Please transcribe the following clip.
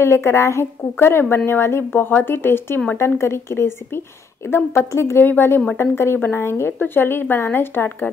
लेकर आए हैं कुकर में बनने वाली बहुत ही tasty mutton curry की रेसिपी। एकदम पतली ग्रेवी वाली मटन करी बनाएंगे। तो चलिए बनाना स्टार्ट कर।